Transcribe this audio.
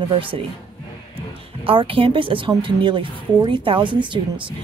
University. Our campus is home to nearly 40,000 students.